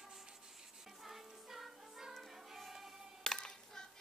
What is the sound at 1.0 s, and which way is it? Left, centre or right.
Music, centre.